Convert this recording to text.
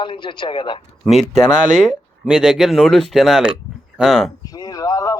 నుంచి వచ్చా కదా. మీరు తినాలి, మీ దగ్గర నూడిల్స్ తినాలి. మీరు రాదా.